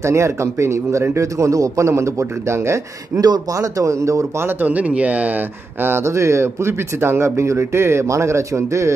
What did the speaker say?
தனியார் கம்பெனி, இவங்க ரெண்டு பேத்துக்கும் வந்து ஒப்பந்தம் வந்து போட்டுக்கிட்டாங்க. இந்த ஒரு பாலத்தை வந்து நீங்கள் அதாவது புதுப்பிச்சுட்டாங்க அப்படின்னு சொல்லிட்டு மாநகராட்சி வந்து.